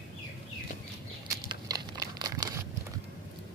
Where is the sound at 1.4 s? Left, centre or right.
Centre.